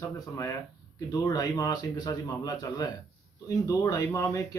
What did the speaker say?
साहब ने फरमाया कि 2-2.5 माह से इनके साथ ये मामला चल रहा है, तो इन 2-2.5 माह में क्या।